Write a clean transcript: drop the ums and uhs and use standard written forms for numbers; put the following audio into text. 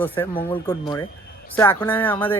মঙ্গলকোট মোড়ে। সো এখন আমি আমাদের